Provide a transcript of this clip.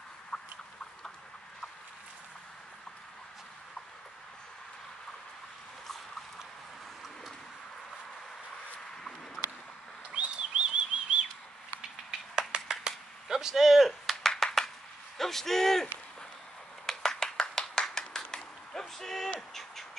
Komm schnell! Komm schnell! Komm schnell!